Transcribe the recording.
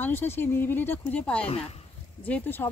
মানুষের সেই নিরিবিলিটা খুঁজে পায় না, যেহেতু।